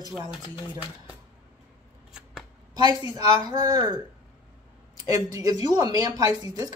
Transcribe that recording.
Spirituality hater. Pisces, I heard if you a man, Pisces, this